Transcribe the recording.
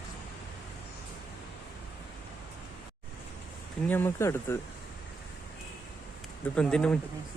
പിന്നെ നമുക്ക് അടുത്തത് ഇതിപ്പോ എന്തിന്റെ?